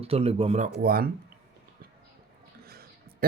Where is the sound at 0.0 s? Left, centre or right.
Right.